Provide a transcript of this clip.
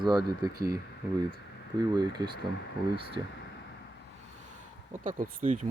Ззаді такий вид. Пиво якесь там, листя. Отак от стоїть.